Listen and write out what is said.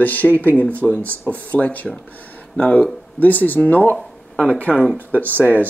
The shaping influence of Fletcher. Now, this is not an account that says